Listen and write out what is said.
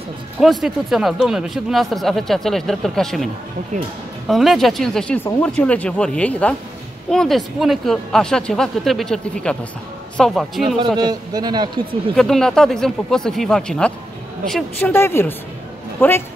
Constituțional, domnule, și dumneavoastră aveți aceleași drepturi ca și mine. Ok. În legea 55 sau în orice lege vor ei, da? Unde spune că așa ceva, că trebuie certificatul ăsta? Sau vaccinul, sau ce. De nenea Câțu. Că dumneata, de exemplu, poți să fii vaccinat și îmi dai virus. Corect?